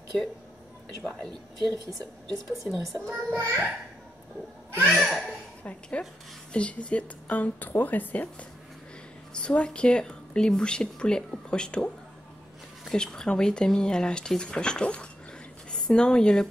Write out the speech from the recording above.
Que je vais aller vérifier ça. Je sais pas si c'est une recette. Oh, je me rappelle. Fait que là, j'hésite entre trois recettes. Soit que les bouchées de poulet au prosciutto, que je pourrais envoyer Tommy aller acheter du prosciutto. Sinon, il y a le